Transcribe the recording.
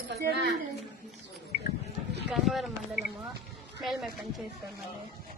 గంగవరం మండలము మేల్మై పనిచేస్తామండి.